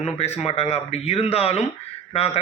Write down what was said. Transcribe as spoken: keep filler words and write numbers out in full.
ஒன்றும் பேச மாட்டாங்க. அப்படி இருந்தாலும் நான்.